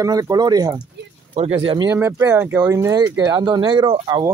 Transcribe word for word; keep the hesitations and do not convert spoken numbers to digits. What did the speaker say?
No es el color, hija. Porque si a mí me pegan que hoy ne que ando negro, a vos.